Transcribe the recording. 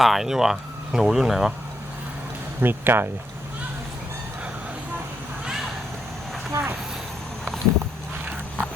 ายนี่หว่าหนูอยู่ไหนวะ มีไก่ ได้